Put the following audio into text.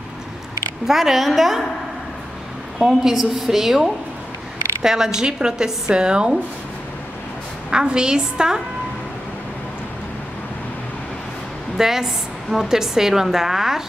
Varanda com piso frio, tela de proteção, à vista, 13º andar.